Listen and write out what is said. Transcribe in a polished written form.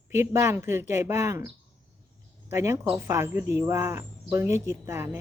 ผิดบ้างถืกใจบ้าง ก็ยังขอฝากอยู่ดีว่าเบิ่งยายจิตตาแหน่